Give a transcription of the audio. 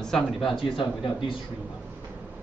上个礼拜介绍一个叫 list 嘛。